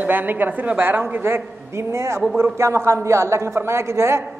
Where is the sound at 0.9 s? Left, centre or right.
Right.